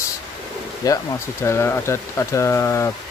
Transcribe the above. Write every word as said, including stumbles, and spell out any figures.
Ya, masih dalam ada ada.